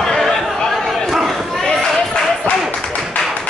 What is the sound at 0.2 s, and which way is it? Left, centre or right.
Chatter, centre.